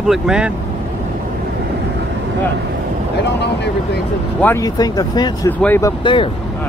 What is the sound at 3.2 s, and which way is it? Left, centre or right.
Speech, left.